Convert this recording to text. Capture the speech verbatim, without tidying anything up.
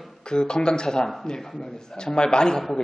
그 건강 자산 네, 건강자산. 정말 많이 갖고.